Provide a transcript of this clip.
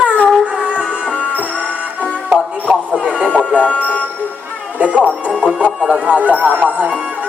ตอนนี้กองเสบียงได้หมดแล้ว เดี๋ยวก่อนฉันขุนทัพนรธาจะหามาให้